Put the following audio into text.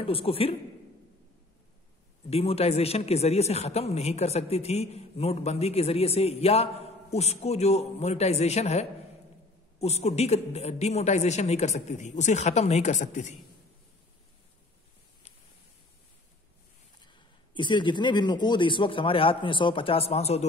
उसको फिर डिमोनेटाइजेशन के जरिए से ख़त्म नहीं कर सकती थी, नोटबंदी के जरिए से, या उसको जो मोनेटाइजेशन है उसको डिमोनेटाइजेशन नहीं कर सकती थी, उसे ख़त्म नहीं कर सकती थी। इसलिए जितने भी नुकूद इस वक्त हमारे हाथ में 100, 50, 500,